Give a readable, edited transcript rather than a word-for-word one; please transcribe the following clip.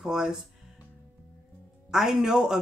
Because I know of